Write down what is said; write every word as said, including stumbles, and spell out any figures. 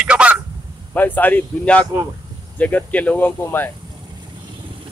Cover. मैं सारी दुनिया को, जगत के लोगों को मैं।